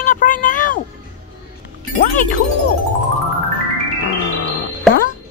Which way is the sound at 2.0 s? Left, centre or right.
Left.